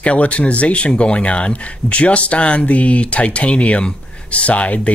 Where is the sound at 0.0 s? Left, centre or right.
Left.